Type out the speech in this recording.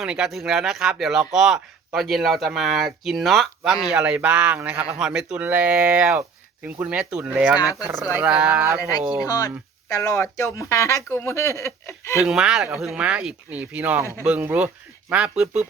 นี่ก็ถึงแล้วนะครับ เดี๋ยวเราก็ตอนเย็นเราจะมากินเนาะว่ามีอะไรบ้างนะครับก็หอดแม่ตุนแล้ว ถึงคุณแม่ตุนแล้วนะค คนสวย รับ คนมาแล้วนะคิดฮอด ผม ตลอดจมหากูมือ พึ่งมาแล้วก็พึ่งมาอีกนี่พี่น้องเบิงบรูมาปึ๊บปึ๊บ